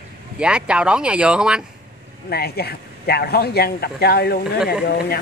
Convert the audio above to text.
Dạ chào đón nhà vườn không anh? Này chào đón dân tập chơi luôn đó nhà vườn nhà.